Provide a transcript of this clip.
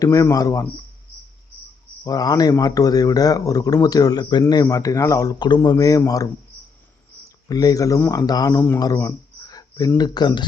மட்டுமே மாறுவான். ஒரு ஆணை மாற்றுவதை விட ஒரு குடும்பத்தில் உள்ள பெண்ணை மாற்றினால் அவள் குடும்பமே மாறும். பிள்ளைகளும் அந்த ஆணும் மாறுவான். பெண்ணுக்கு அந்த.